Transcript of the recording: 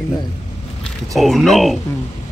Oh no!